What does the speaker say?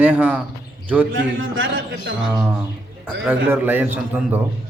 ಸ್ನೇಹ ಜ್ಯೋತಿ regular Lions ಅಂತಂದು.